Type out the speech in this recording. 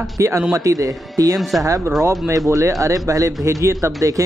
की अनुमति दे। टीएम साहब रौब में बोले, अरे पहले भेजिए तब देखें।